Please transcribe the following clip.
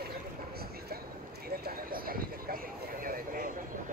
Directamente a partir del campo.